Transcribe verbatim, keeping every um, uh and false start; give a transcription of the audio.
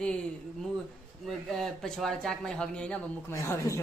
मु पछवाडा चाकमै हग्ने होइन, अब मुखमै हग्ने।